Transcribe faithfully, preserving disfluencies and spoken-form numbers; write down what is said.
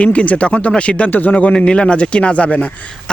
সিম কিনছে, তখন তোমরা সিদ্ধান্ত জনগণের নিলে না যে কিনা যাবে না।